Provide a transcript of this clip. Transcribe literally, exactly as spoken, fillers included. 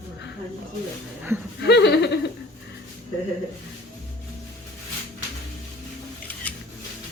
사진 찍었어요.